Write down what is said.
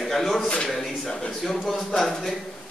Calor se realiza a presión constante.